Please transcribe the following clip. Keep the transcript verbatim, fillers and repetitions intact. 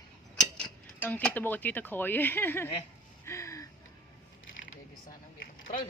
ដឹងជីទៅមុខជីទៅក្រោយ នេះនិយាយភាសាហ្នឹងវាត្រូវ។